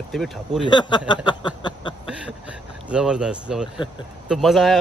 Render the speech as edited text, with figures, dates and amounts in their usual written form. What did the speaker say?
लगते भी ठाकुर ही हो। जबरदस्त जबरदस्त। तो मजा आया।